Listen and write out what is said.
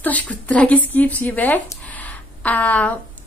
Trošku tragický příběh. A